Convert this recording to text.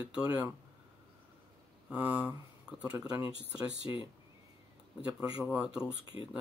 Территориям, которые граничат с Россией, где проживают русские, да.